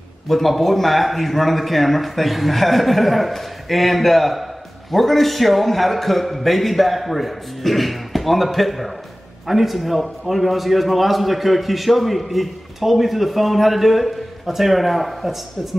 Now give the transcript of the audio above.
With my boy Matt, he's running the camera. Thank you, Matt. And we're gonna show him how to cook baby back ribs on the pit barrel. I need some help. I want to be honest with you guys, my last ones I cooked, he showed me, he told me through the phone how to do it. I'll tell you right now, that's